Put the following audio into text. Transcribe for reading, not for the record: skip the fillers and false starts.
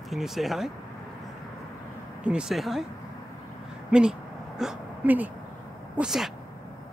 Can you say hi? Can you say hi? Minnie, Minnie, what's that?